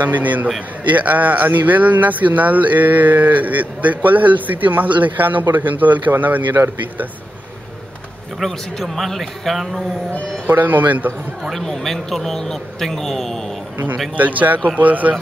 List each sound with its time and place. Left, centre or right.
0.0 s speech: right
8.4 s a man's voice: centre
10.4 s speech: right
11.5 s speech: centre
14.1 s speech: right